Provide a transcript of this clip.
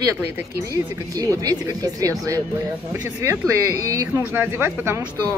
Светлые такие, видите, какие? Вот видите, какие светлые? Светлые, ага. Очень светлые, и их нужно одевать, потому что